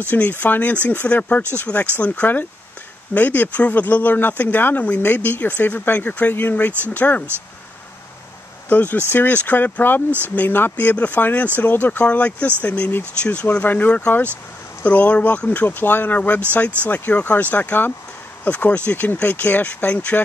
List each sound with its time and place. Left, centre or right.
0.1 s speech: left
8.6 s speech: left
13.5 s speech: left
16.2 s speech: left